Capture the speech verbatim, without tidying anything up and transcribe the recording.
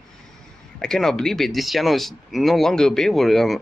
I cannot believe it. This channel is no longer available. Um,